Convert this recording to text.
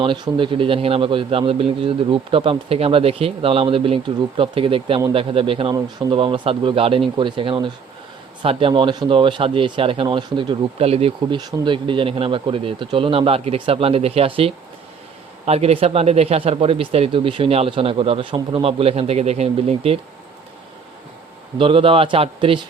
অনেক সুন্দর একটি ডিজাইন এখানে আমরা করেছি। আমাদের বিল্ডিংটি যদি রুফটপ থেকে আমরা দেখি, তাহলে আমাদের বিল্ডিংটি রুফটপ থেকে দেখতে এমন দেখা যাবে। এখানে অনেক সুন্দরভাবে আমরা ছাদগুলো গার্ডেনিং করেছি, এখানে অনেক ছাদটি আমরা অনেক সুন্দরভাবে সাজিয়েছি। আর এখানে অনেক সুন্দর একটি রূপটালি দিয়ে খুবই সুন্দর একটি ডিজাইন এখানে আমরা করে দিয়েছি। তো চলুন আমরা আর্কিটেকচার প্ল্যানটি দেখে আসি। আর্কিটেকচার প্ল্যানটি দেখে আসার পরে বিস্তারিত বিষয় নিয়ে আলোচনা করবো। আপনার সম্পূর্ণ মাপগুলো এখান থেকে দেখে নিন। বিল্ডিংটির দৈর্ঘ্য দেওয়া আছে 38।